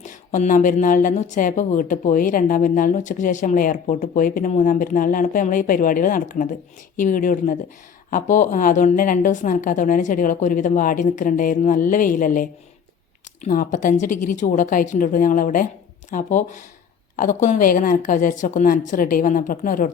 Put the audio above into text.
ഒന്നാം പെരുന്നാളിന്റെ അന്ന് ഉച്ചയായപ്പോൾ വീട്ടിൽ പോയി, രണ്ടാം പെരുന്നാളിന് ഉച്ചയ്ക്ക് ശേഷം നമ്മൾ എയർപോർട്ടിൽ പോയി, പിന്നെ മൂന്നാം പെരുന്നാളിനാണ് ഇപ്പോൾ നമ്മൾ ഈ പരിപാടികൾ നടക്കുന്നത്, ഈ വീഡിയോ ഇടുന്നത്. അപ്പോൾ അതുകൊണ്ട് തന്നെ 2 ദിവസം നനക്കാത്തതുകൊണ്ട് തന്നെ ചെടികളൊക്കെ ഒരുവിധം വാടി നിൽക്കുന്നുണ്ടായിരുന്നു. നല്ല വെയിലല്ലേ, 45 ഡിഗ്രി ചൂടൊക്കെ ആയിട്ടുണ്ട് കേട്ടോ ഞങ്ങളവിടെ. അപ്പോൾ അതൊക്കെ ഒന്ന് വേഗം നനക്കാൻ വിചാരിച്ചൊക്കെ ഒന്ന് നനച്ച് റെഡി ആയി വന്നപ്പോഴേക്കും.